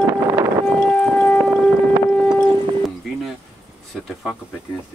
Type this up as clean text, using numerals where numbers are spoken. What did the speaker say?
Cum vine să te facă pe tine să